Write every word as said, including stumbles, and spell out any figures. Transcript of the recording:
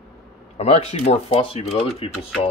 I'm actually more fussy with other people's sauce.